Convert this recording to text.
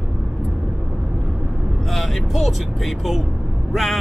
Important people round.